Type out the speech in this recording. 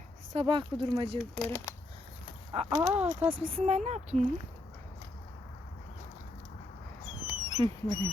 Sabah kudurmacılıkları. Aa, tasmasını ben ne yaptım bunun?